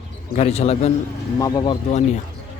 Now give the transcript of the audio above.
গাড়ি চালাবেন মা বাবার দোয়া নিয়ে।